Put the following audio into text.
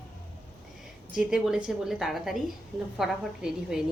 যেতে বলেছে বলে তাড়াতাড়ি ফটাফট রেডি হয়ে নি।